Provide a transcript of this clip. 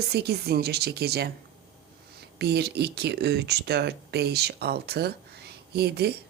8 zincir çekeceğim. 1, 2, 3, 4, 5, 6, 7.